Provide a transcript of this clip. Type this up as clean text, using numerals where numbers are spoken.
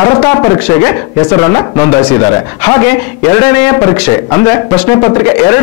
ಅರ್ಹತಾ ಪರೀಕ್ಷೆಗೆ ಹೆಸರನ್ನ ನೋಂದಾಯಿಸಿದ್ದಾರೆ. ಹಾಗೆ ಎರಡನೆಯ ಪರೀಕ್ಷೆ ಅಂದ್ರೆ ಪ್ರಶ್ನೆ ಪತ್ರಿಕೆ.